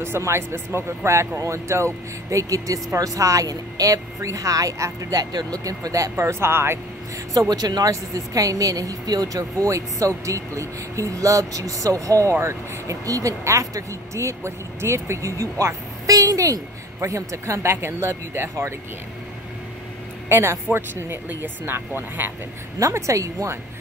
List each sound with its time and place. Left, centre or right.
0.0 s speech: right
6.1 s speech: right
7.3 s speech: right
12.4 s speech: right
13.0 s speech: right
13.4 s speech: right
16.1 s a sound: right
17.0 s speech: right
20.2 s speech: right
22.8 s speech: right